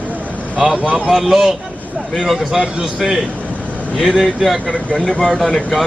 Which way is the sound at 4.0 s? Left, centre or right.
Centre.